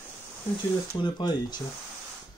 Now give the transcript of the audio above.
Cine spune pe aici?